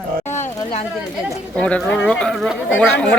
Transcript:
உங்களோட.